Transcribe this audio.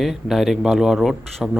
Direct Balua road, স্বপ্ন।